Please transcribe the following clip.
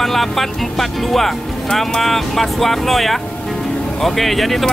8842 sama Mas Warno ya. Oke, jadi teman.